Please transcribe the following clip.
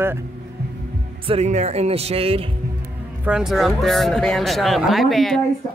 Sitting there in the shade. Friends are up there in the band shell. My bad.